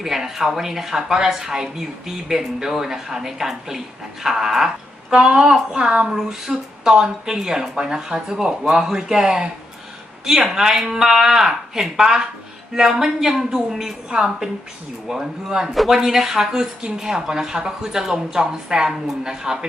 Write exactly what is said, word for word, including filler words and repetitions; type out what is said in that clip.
เกลี่ยนะคะวันนี้นะคะก็จะใช้ Beauty Blender นะคะในการเกลี่ยนะคะก็ความรู้สึกตอนเกลี่ยลงไปนะคะ จะบอกว่าเฮ้ยแก เกลี่ยง่ายมากเห็นปะแล้วมันยังดูมีความเป็นผิวอะเพื่อนๆวันนี้นะคะคือสกินแคร์ของเรานะคะ ก็คือจะลงจองแซมุนนะคะเป็น